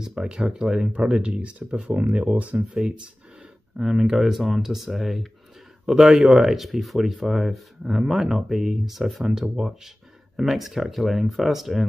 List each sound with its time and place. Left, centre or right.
0.0 s speech: centre
3.7 s speech: centre